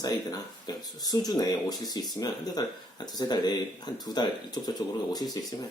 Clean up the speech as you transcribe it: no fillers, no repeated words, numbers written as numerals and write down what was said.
사이드나 그냥 수주 내에 오실 수 있으면 한두 달, 한 두세 달 내에 한 두 달 이쪽 저쪽으로 오실 수 있으면.